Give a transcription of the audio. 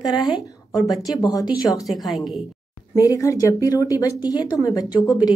करा है और बच्चे बहुत ही शौक से खाएंगे। मेरे घर जब भी रोटी बचती है तो मैं बच्चों को।